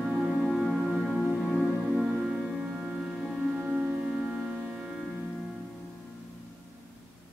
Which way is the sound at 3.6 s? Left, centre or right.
Right.